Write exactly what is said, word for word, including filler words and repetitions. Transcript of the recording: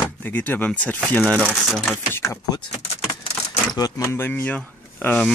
Der geht ja beim Z vier leider auch sehr häufig kaputt. Hört man bei mir. Ähm,